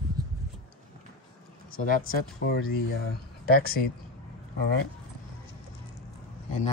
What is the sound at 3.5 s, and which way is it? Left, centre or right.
Speech, left.